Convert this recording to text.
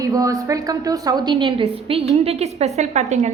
Viewers, welcome to South Indian recipe. இன்றைக்கு special பார்த்தீங்கன்னா